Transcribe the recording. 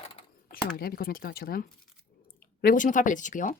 Şöyle bir kozmetik daha açalım. Revolution'ın far paleti çıkıyor.